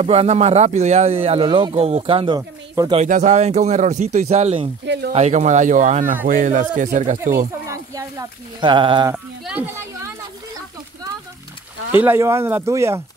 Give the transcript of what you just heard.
Pero anda más rápido ya a lo loco buscando. Porque ahorita saben que un errorcito y salen. Ahí como la Joana, juelas, que cerca estuvo. ¿Y la Joana, la tuya?